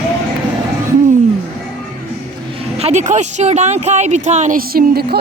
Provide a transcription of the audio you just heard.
Hadi koş şuradan kay bir tane şimdi. Koş.